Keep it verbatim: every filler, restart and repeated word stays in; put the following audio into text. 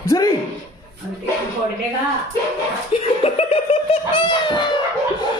जरी। फोड़ देगा।